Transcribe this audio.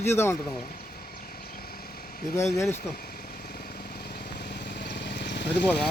జీతం అంటున్నావు? 25,000 ఇస్తాం, సరిపోదా?